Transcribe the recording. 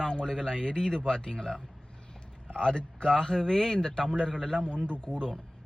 உங்களுக்கு எல்லாம் எரியுது பார்த்தீங்களா? அதுக்காகவே இந்த தமிழர்கள் எல்லாம் ஒன்று கூடணும்.